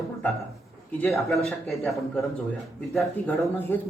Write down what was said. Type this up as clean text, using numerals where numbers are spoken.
टाका की जे आपल्याला शक्य आहे ते आपण करत जाऊया. विद्यार्थी घडवणं हेच.